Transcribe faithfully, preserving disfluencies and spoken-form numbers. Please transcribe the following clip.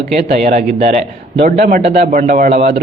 ತಯಾರಾಗಿದ್ದಾರೆ. ದೊಡ್ಡ ಮಟ್ಟದ ಬಂಡವಾಳವಾದರೂ.